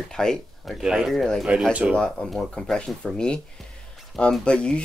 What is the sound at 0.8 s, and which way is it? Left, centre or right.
Speech, right.